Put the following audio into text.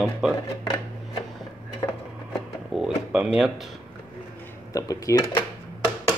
Tampa o equipamento, tampa aqui.